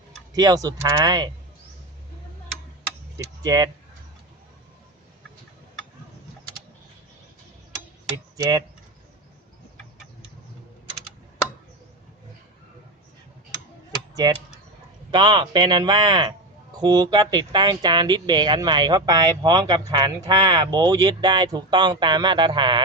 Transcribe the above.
เที่ยวสุดท้าย 17 17 17 ก็เป็นอันว่าครูก็ติดตั้งจานดิสเบรกอันใหม่เข้าไปพร้อมกับขันค่าโบยึดได้ถูกต้องตามมาตรฐาน